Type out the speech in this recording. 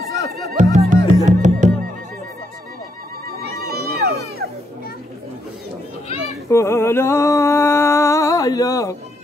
ولا إله.